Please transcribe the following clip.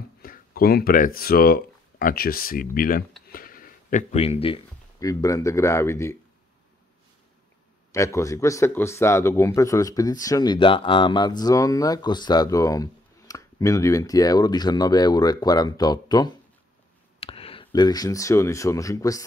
con un prezzo accessibile, e quindi il brand Gravity è così. Questo è costato, compreso le spedizioni da Amazon, è costato meno di 20 euro, 19,48 euro. Le recensioni sono 5